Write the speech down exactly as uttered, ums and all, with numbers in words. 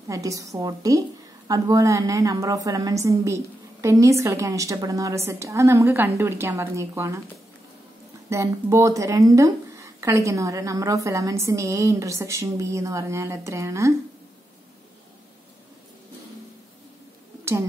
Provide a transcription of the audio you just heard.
That is forty. അതുപോലെ തന്നെ number of elements in B, tennis കളിക്കാൻ ഇഷ്ടപ്പെടുന്നവരുടെ സെറ്റ്, അത് നമുക്ക് കണ്ടുപിടിക്കാൻ പറഞ്ഞേക്കുവാണ്. Then both, രണ്ടും കളിക്കുന്നവർ, number of elements in A intersection B എന്ന് പറഞ്ഞാൽ എത്രയാണ്? ടെൻ.